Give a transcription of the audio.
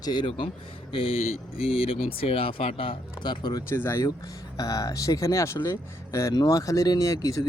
এরকম এই এরকম ছেঁড়া ফাটা, তারপর হচ্ছে যাই হোক, সেখানে আসলে নোয়াখালীরে নিয়ে কিছু।